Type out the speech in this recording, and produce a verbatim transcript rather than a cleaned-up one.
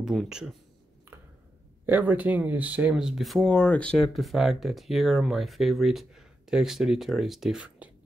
Ubuntu. Everything is same as before, except the fact that here my favorite text editor is different.